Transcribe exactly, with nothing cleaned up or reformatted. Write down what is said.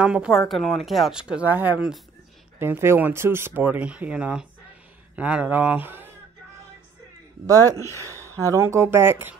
I'm a parking on the couch because I haven't been feeling too sporty, you know. Not at all. But I don't go back.